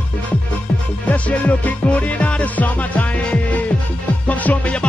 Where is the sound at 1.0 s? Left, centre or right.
Left.